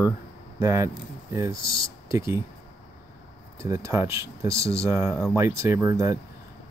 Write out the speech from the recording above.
That is sticky to the touch. This is a lightsaber that